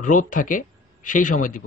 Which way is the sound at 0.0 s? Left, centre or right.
Left.